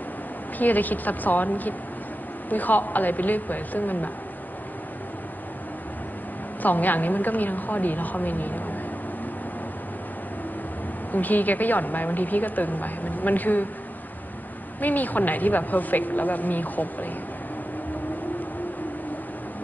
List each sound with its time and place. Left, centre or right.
0.6 s a woman's voice: left
6.6 s a woman's voice: left
11.1 s a woman's voice: left
14.8 s a woman's voice: left